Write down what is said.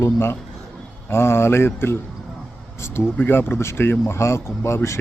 ആ ആലയത്തിൽ സ്തൂപികാ പ്രതിഷ്ഠയും മഹാകുംഭാഭിഷേകവും.